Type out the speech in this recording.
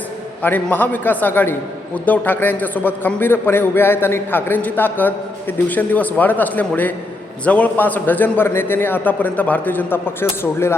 आणि महाविकास आघाडी उद्धव ठाकरे यांच्यासोबत खंबीरपणे उभे आहेत आणि ठाकरेंची ताकद हे दिवसेंदिवस वाढत असल्यामुळे जवळपास डझनभर नेत्यांनी आतापर्यंत भारतीय जनता पक्ष सोडलेला.